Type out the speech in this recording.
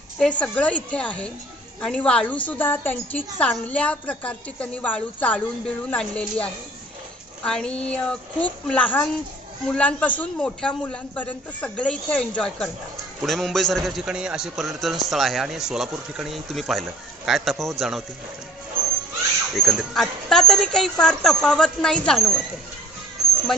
ते सगळं इथे आहे. आणि वाळूसुद्धा त्यांची चांगल्या प्रकारची त्यांनी वाळू चाळून बिळून आणलेली आहे. आणि खूप लहान मुलांपासून मोठ्या मुलांपर्यंत सगळे इथे एन्जॉय करतात. पुणे मुंबईसारख्या ठिकाणी असे पर्यटन स्थळ आहे आणि सोलापूर ठिकाणी तुम्ही पाहिलं, काय तफावत जाणवते एकंदरीत? आत्ता तरी काही फार तफावत नाही जाणवत आहे.